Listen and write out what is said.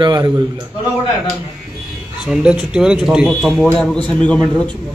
ବାହାର କରିବୁଲା। ସଣ୍ଡେ ଛୁଟି ମାନେ ଛୁଟି। ତମ ଭଳିଆ ଆମେ ସେମି ଗଭର୍ଣ୍ଣମେଣ୍ଟରେ ଅଛୁ।